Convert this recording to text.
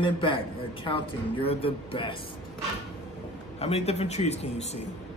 It back and counting. You're the best. How many different trees can you see?